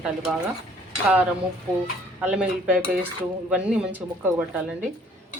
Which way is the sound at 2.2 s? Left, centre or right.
Centre.